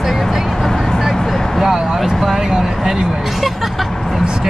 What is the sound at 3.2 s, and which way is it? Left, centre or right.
Vehicle, centre.